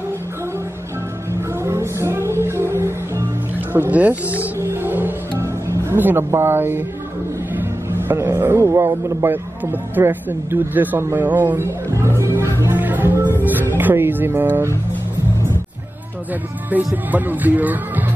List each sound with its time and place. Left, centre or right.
1.6 s music: right
3.7 s a man's voice: right
4.6 s music: right
5.4 s music: right
5.9 s a man's voice: right
11.9 s music: right
16.7 s a man's voice: right